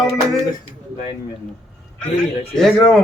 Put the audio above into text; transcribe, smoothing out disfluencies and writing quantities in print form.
నీది? ఏ గ్రామం?